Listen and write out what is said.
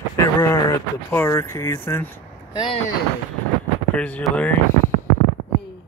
Here we are at the park, Ethan. Hey. Crazy Larry. Hey.